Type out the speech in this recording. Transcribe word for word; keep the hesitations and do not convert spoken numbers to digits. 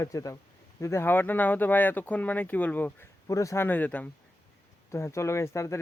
হচ্ছে তাও। যদি হাওয়াটা না হতো ভাই এতক্ষণ মানে কি বলবো পুরো স্নান হয়ে যেতাম। তো হ্যাঁ চলো গাইস তাড়াতাড়ি।